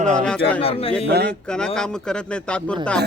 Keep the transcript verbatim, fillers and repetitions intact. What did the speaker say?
विचारणार नाही. जे कोणी कना काम करत नाही तात्पुरता.